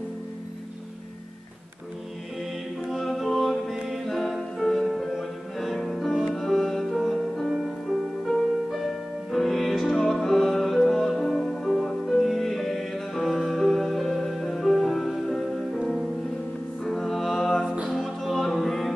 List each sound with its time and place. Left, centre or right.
2.9 s music: centre
3.7 s music: centre
4.0 s music: centre
7.5 s music: centre
11.1 s music: centre